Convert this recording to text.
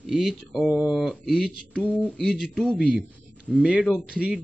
Each is to be made of three.